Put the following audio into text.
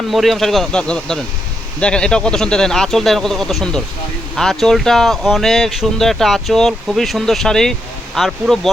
মরিয়ম শাড়ি ধরেন, দেখেন এটাও কত সুন্দর। দেখেন আঁচল, দেখেন কত কত সুন্দর আঁচলটা, অনেক সুন্দর একটা আঁচল, খুবই সুন্দর শাড়ি। আর পুরো।